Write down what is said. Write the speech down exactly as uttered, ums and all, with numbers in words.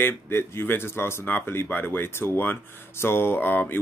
Game that Juventus lost to Napoli, by the way, two one. So um, it